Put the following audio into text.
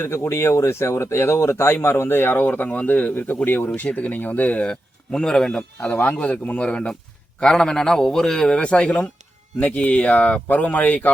இருக்கக்கூடிய ஒரு ஏதோ ஒரு தாய்மார் வந்து யாரோ ஒருத்தவங்க வந்து விற்கக்கூடிய ஒரு விஷயத்துக்கு நீங்கள் வந்து முன்வர வேண்டும், அதை வாங்குவதற்கு முன்வர வேண்டும். காரணம் என்னன்னா, ஒவ்வொரு விவசாயிகளும் இன்னைக்கு பருவமழை.